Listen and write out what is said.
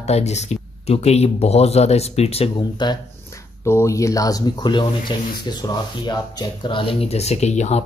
है जिसकी, क्योंकि ये बहुत ज़्यादा स्पीड से घूमता है तो ये लाजमी खुले होने चाहिए इसके सुराख। ये आप चेक करा लेंगे, जैसे कि यहाँ।